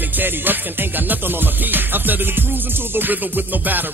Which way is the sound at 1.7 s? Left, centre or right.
Right.